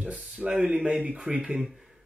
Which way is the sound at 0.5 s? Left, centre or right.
Right.